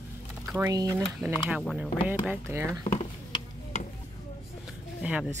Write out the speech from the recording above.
Green. Then they have one in red back there. They have this